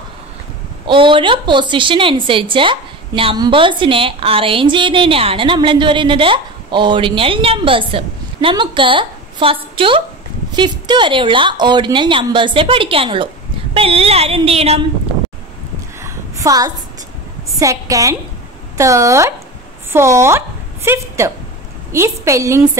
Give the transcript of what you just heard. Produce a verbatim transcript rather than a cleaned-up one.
ഓരോ പൊസിഷൻ അനുസരിച്ച് നമ്പേഴ്സിനെ അറേഞ്ച് ചെയ്യുന്നതിനാണ് നമ്മൾ എന്ത് പറയുന്നത്? Ordinal numbers. നമുക്ക് first to fifth വരെയുള്ള ഓർഡിനൽ നമ്പേഴ്സേ പഠിക്കാനുള്ളൂ. അപ്പൊ എല്ലാവരും എന്ത് ചെയ്യണം? First, second, third, fourth, fifth ഈ സ്പെല്ലിങ്സ്.